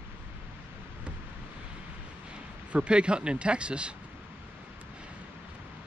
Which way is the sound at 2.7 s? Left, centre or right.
Right.